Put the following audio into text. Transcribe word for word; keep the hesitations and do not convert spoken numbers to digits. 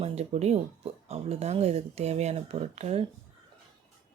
மஞ்சள் பொடி, உப்பு, அவ்வளோதாங்க இதுக்கு தேவையான பொருட்கள்.